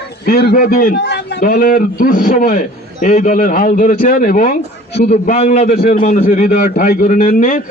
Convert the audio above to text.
দীর্ঘদিন দলের দুঃসময়ে এই দলের হাল ধরেছেন এবং শুধু বাংলাদেশের মানুষের হৃদয় ঠাঁই করে নেননি।